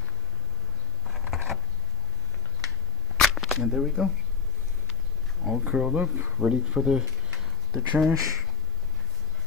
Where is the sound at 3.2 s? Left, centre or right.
Centre.